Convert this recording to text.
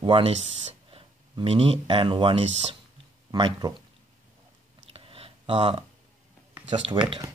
One is mini and one is micro. Just wait.